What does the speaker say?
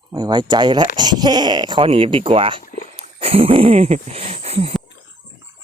ไม่ไว้ใจแล้ว ขอหนีบดีกว่า